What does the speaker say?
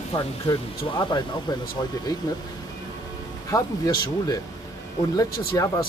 Anfangen können zu arbeiten, auch wenn es heute regnet, haben wir Schule. Und letztes Jahr war es